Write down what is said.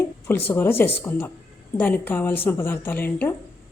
పులుసు కూర చేసుకుందాం. దానికి కావాల్సిన పదార్థాలు ఏంటో.